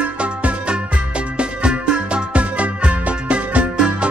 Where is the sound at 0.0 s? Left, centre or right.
Right.